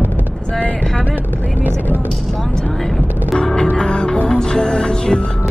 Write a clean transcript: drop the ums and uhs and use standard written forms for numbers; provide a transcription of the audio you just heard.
Because I haven't played music in a long time. And I won't judge you.